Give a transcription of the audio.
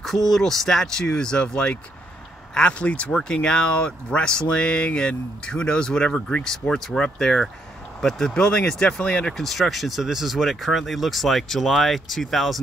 Cool little statues of like athletes working out, wrestling, and who knows whatever Greek sports were up there. But the building is definitely under construction, so this is what it currently looks like, July 2000.